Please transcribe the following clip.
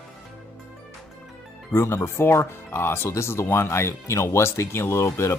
Room number 4. So this is the one I, you know, was thinking a little bit.